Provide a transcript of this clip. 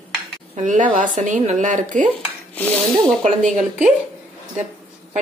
நல்லா வாசனையும் நல்லா இருக்கு. நீங்கள் வந்து உங்கள் குழந்தைங்களுக்கு இதை